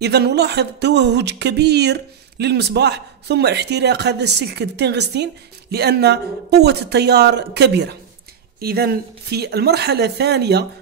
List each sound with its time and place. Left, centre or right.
0.0 s speech: right